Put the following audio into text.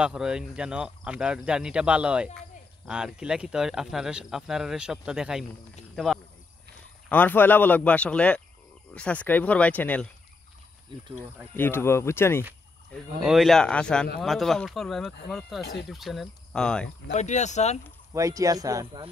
করইন যেন আমরার জার্নিটা ভালা অয়। আর কিলা কিতা অয় আপনারারে সবটা দেখাইমু। তো আমার পয়লা ব্লগ বা, সকলে সাবস্ক্রাইব করবায় চ্যানেল ইউটিউবো, বুঝছো নি? ওইলা হাসান, মাতো বা। সাপোর্ট করবা, আমার তো আছে ইউটিউব চ্যানেল। হয়। YT Hasan. YT Hasan.